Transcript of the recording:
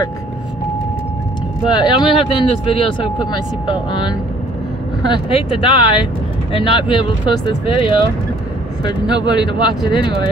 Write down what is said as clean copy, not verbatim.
But I'm gonna have to end this video so I can put my seatbelt on. I hate to die and not be able to post this video for nobody to watch it anyway.